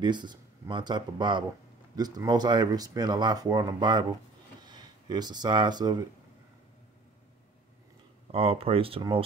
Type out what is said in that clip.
This is my type of Bible. This is the most I ever spent a lot for on the Bible. Here's the size of it. All praise to the Most.